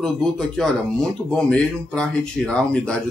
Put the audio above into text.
Produto aqui, olha, muito bom mesmo para retirar a umidade.